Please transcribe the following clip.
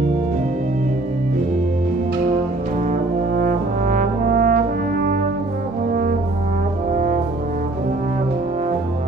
(no speech)